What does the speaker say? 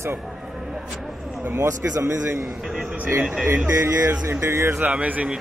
So the mosque is amazing. Interiors are amazing.